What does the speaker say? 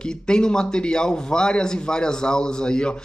Aqui tem no material várias e várias aulas aí, ó.